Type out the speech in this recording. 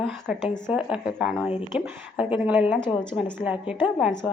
Cuttings ഒക്കെ കാണുമായിരിക്കും. അതൊക്കെ നിങ്ങളെല്ലാം ചോദിച്ച് മനസ്സിലാക്കിയിട്ട് പ്ലാന്റ്സ്.